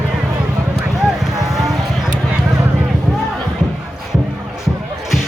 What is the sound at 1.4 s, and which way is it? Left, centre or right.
Vehicle, centre.